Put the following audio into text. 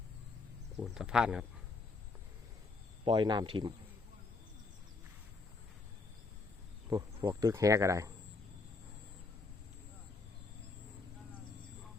ปูนสะพานครับ ปล่อยน้ำทิ่ม โอ้ พวกตึกแหก็ได้